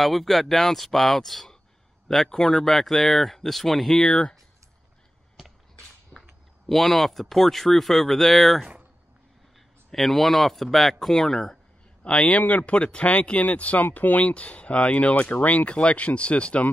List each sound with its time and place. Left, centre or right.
0.0 s speech: centre
5.4 s a sound: centre
6.1 s a sound: right
6.7 s speech: centre
9.8 s speech: centre
12.0 s speech: left